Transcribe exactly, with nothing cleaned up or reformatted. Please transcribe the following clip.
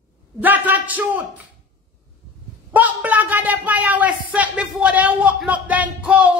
That a truth. But blogger the fire we set before they open up them cow.